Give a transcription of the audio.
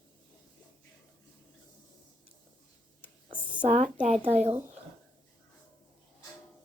Sa Derda yol.